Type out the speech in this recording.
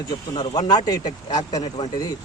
చెప్తున్నారు. 108 యాక్ట్ అనేటువంటిది.